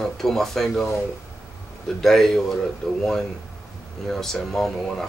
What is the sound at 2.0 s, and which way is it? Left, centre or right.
Speech, centre.